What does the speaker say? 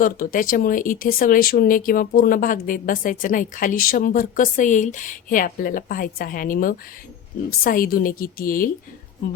करतो, त्याच्यामुळे इथे सगळे शून्य किंवा पूर्ण भाग देत बसायचं नाही. खाली 100 कसं येईल हे आपल्याला पाहायचं आहे. आणि मग साही दुने किती येईल?